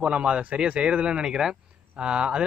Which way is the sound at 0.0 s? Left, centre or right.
Centre.